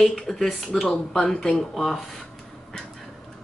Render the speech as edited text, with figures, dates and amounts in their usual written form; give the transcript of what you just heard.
Take this little bun thing off.